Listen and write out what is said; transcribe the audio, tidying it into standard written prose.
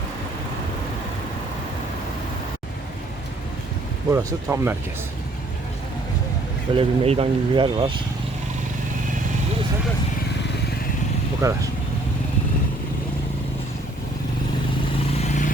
Burası tam merkez. Böyle bir meydan gibi bir yer var. Bu kadar.